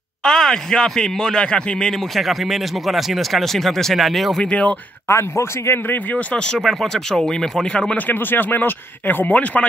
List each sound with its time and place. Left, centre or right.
0.2 s speech: centre
2.1 s speech: centre
4.4 s speech: left
5.0 s a man's voice: left
6.1 s speech: centre
6.6 s speech: centre
8.1 s speech: left
9.3 s speech: left